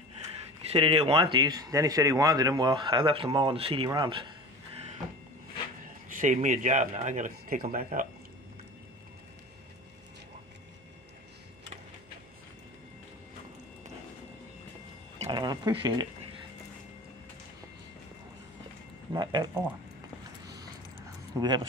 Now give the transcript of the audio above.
He said he didn't want these. Then he said he wanted them. Well, I left them all in the CD-ROMs. Saved me a job. Now I got to take them back out. I don't appreciate it. Not at all. We have a